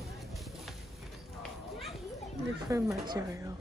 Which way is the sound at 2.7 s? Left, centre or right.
Centre.